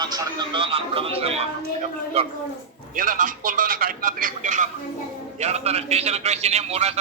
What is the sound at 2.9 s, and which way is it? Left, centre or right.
A woman's voice, right.